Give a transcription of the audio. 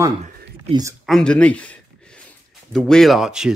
One is underneath the wheel arches.